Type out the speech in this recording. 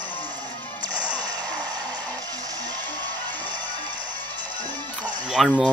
One more.